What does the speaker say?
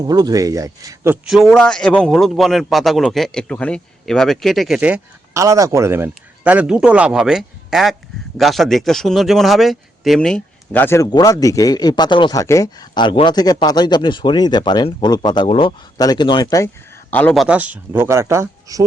হলুদ হয়ে যায়। তো চৌড়া এবং হলুদ বর্ণের পাতাগুলোকে একটুখানি এভাবে কেটে কেটে আলাদা করে দেবেন, তাহলে দুটো লাভ হবে। এক, গাছটা দেখতে সুন্দর যেমন হবে, তেমনি গাছের গোড়ার দিকে এই পাতাগুলো থাকে, আর গোড়া থেকে পাতা যদি আপনি সরিয়ে নিতে পারেন হলুদ পাতাগুলো, তাহলে কিন্তু অনেকটাই আলো বাতাস ঢোকার একটা।